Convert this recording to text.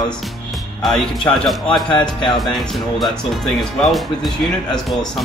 You can charge up iPads, power banks and all that sort of thing as well with this unit, as well as some